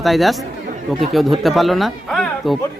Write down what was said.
তাই দাস, ওকে কেউ ধরতে পারলো না। তো।